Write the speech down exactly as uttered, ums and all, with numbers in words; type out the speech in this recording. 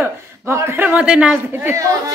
भर्खर मात्रै नाच्दै थियो।